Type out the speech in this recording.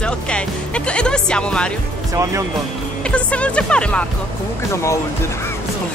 Ok, e dove siamo, Mario? Siamo a Myeongdong. E cosa siamo venuti a fare, Marco? Comunque siamo a Uljiro.